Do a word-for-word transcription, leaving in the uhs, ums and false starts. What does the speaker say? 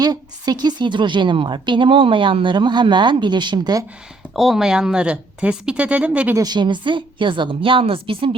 sekiz hidrojenim var. Benim olmayanlarımı hemen bileşimde olmayanları tespit edelim ve bileşiğimizi yazalım. Yalnız bizim